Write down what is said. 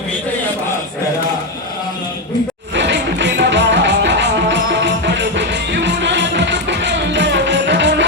Vijaya Bhaskara.